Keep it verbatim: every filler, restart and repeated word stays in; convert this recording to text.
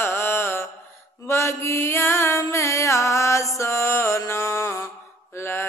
बगिया में आसन।